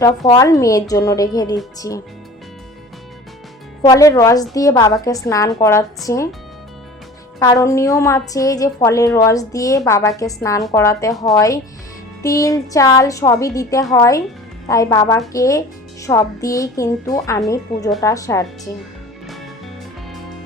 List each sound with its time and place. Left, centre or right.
0.3 s a woman's voice: centre
3.8 s a woman's voice: centre
7.3 s a woman's voice: centre